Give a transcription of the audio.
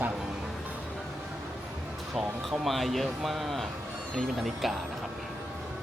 สั่ง ของเข้ามาเยอะมาก อันนี้เป็นนาฬิกานะครับ